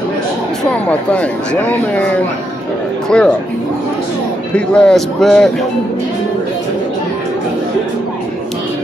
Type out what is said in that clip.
What's wrong with my thing? Zoom in. Clear up. Pete Last Bet.